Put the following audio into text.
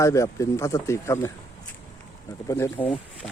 แบบเป็นพลาสติกครับเนี่ย แล้วก็เป็นเฮ็ดโฮง